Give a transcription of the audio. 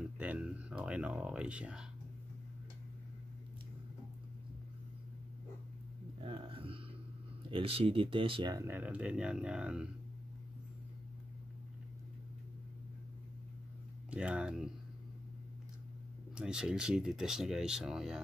10. Okay na okay siya. Yan. LCD test yan. Meron din yan, yan. Yan. Sa LCD test niya guys. So, yan.